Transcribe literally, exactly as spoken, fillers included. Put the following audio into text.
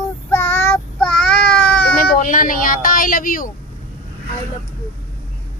पापा। तुम्हें बोलना नहीं आता। I love you. I love you.